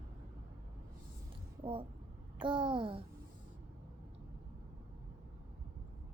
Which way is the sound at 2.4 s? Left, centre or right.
Centre.